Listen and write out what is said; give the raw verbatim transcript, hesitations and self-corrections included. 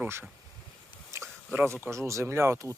Хороше. Зразу кажу, земля отут.